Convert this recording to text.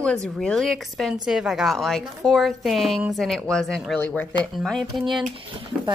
It was really expensive. I got like 4 things and it wasn't really worth it in my opinion. But